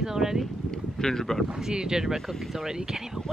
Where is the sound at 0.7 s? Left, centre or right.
Centre.